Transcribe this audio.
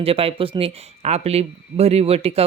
म्हणजे पायपुसणी आपली भरीव टिकाऊ.